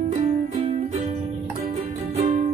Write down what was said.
(no speech)